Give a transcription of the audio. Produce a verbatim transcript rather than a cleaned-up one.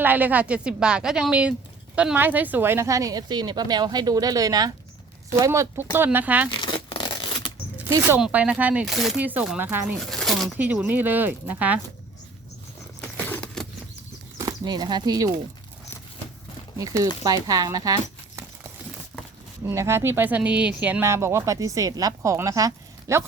ไรเลยค่ะเจ็ดสิบบาทก็ยังมีต้นไม้สวยๆนะคะนี่ FC นี่ป้าแมวให้ดูได้เลยนะ สวยหมดทุกต้นนะคะ ที่ส่งไปนะคะนี่คือที่ส่งนะคะ นี่ส่งที่อยู่นี่เลยนะคะ นี่นะคะที่อยู่ นี่คือปลายทางนะคะ นี่นะคะ พี่ไปรษณีย์เขียนมาบอกว่าปฏิเสธรับของนะคะ แล้ว